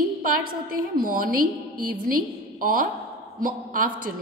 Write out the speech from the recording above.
Parts होते हैं, morning, evening और आफ्टरनून।